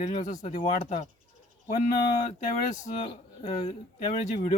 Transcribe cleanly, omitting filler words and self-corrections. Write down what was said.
Granules असतात ते वाढतात. पण त्यावेळेस जे व्हिडिओ.